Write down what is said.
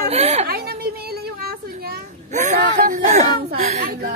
Ay, namimili yung aso niya. Sa akin lang, sa akin lang.